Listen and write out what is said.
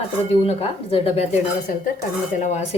मात्र देऊ नका जर डब्यात देणार असाल तर, कारण मग त्याला वास.